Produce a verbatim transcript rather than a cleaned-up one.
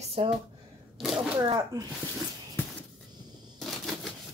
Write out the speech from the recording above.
So let's open her up.